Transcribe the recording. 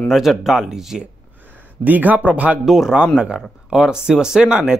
नजर डाल लीजिए। दीघा प्रभाग 2 रामनगर और शिवसेना ने।